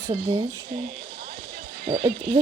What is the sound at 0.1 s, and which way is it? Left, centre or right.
Speech, right.